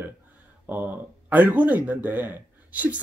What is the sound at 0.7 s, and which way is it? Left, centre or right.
Speech, right.